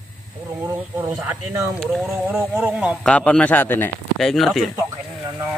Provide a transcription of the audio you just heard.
Urung saat ini, urung nom. Kapan mas saat ini? Kayak ngerti. Cerita kene.